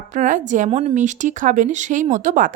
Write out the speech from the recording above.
আপনারা যেমন মিষ্টি খাবেন সেই মতো বাতাসা।